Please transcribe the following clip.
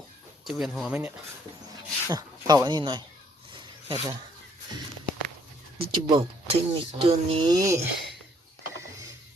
จะเวียนหัวไหมเนี่ย อ่ะต่ออันนี้หน่อย เดี๋ยวนะ จะบอกเทคนิคตัวนี้